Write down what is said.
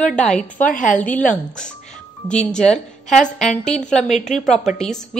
Your diet for healthy lungs. Ginger has anti-inflammatory properties.